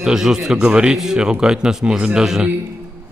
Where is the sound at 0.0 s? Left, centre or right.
Centre.